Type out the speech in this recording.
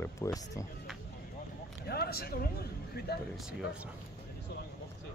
Repuesto. Preciosa.